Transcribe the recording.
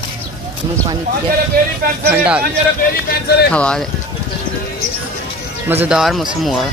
मुँह पानी पिया, ठंडा आ गया, हवा मज़ेदार मौसम हुआ।